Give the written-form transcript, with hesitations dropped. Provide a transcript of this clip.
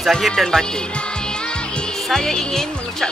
Zahir dan batin. Saya ingin mengucapkan